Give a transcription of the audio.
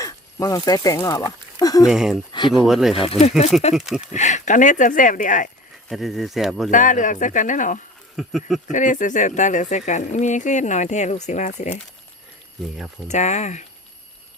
บ่ต้องใส่แป้งหน่อบ่ แม่นกินบ่เบิดเลยครับ กันเฮ็ดแซ่บๆดิอ้าย ก็จะแซ่บบ่เหลือ ตาเหลือกใส่กันแน่เนาะก็ได้แซ่บๆตาเหลือกใส่กันมีคือเฮ็ดน้อยแท้ลูกสิว่าสิได้ นี่ครับผม จ้า